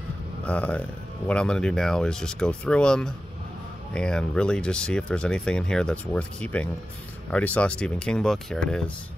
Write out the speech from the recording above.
What I'm going to do now is just go through them and really just see if there's anything in here that's worth keeping. I already saw a Stephen King book. Here it is.